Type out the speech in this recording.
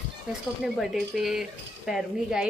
मैं इसको अपने बर्थडे पे पहनूंगी गाइस।